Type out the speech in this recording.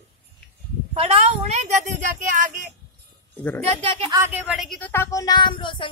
पढ़ाओ उन्हें, जद जाके आगे बढ़ेगी तो थाको नाम रोशन।